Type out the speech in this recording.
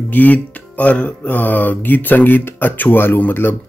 गीत और गीत संगीत अच्छू वालू, मतलब।